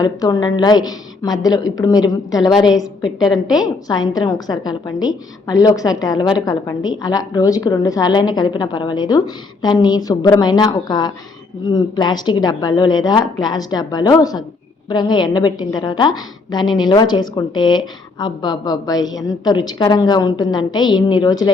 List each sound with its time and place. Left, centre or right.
0.0 s a woman's voice: centre
3.2 s a woman's voice: centre
3.8 s a woman's voice: centre